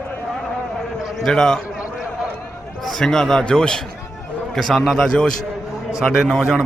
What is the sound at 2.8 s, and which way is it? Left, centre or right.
A man's voice, centre.